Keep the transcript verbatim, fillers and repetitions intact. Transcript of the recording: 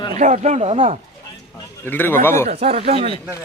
అట్లే అట్లే ఉండు అన్నా. ఎల్రిగు బాబు. సార్, అట్లే ఉండండి.